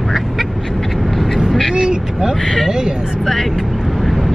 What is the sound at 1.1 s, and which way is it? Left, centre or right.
Vehicle, centre.